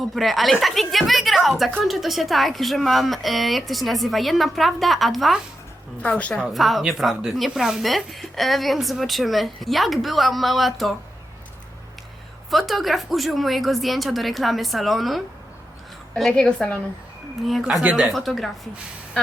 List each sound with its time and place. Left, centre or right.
0.0 s speech: centre
6.0 s a woman's voice: centre
6.4 s speech: centre
12.5 s speech: centre
16.3 s a woman's voice: centre
17.6 s speech: centre
18.1 s speech: centre